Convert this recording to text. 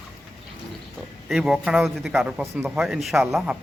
তো এই বকনাটাও যদি কারোর পছন্দ হয় ইনশাআল্লাহ।